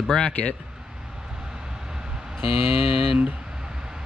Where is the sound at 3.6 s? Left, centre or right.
Right.